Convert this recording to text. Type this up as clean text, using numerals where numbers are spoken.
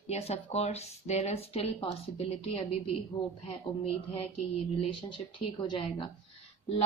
Yes, of course there is still possibility, अभी भी hope है, उम्मीद है कि ये रिलेशनशिप ठीक हो जाएगा।